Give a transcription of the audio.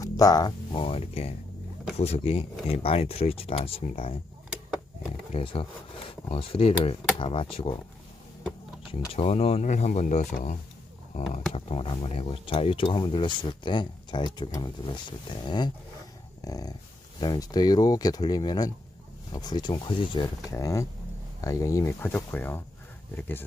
딱 뭐 이렇게 부속이 많이 들어있지도 않습니다. 그래서 수리를 다 마치고 지금 전원을 한번 넣어서 작동을 한번 해보죠. 자, 이쪽 한번 눌렀을 때, 자, 이쪽에 한번 눌렀을 때, 그 다음에 또 이렇게 돌리면은 불이 좀 커지죠. 이렇게. 아, 이건 이미 커졌고요. 이렇게 해서.